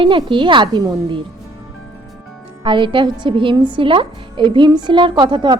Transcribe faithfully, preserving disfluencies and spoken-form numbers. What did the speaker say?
নাকি আদি মন্দির। আর এটা হচ্ছে ভীমশিলা। এই ভীমশিলার কথা তো।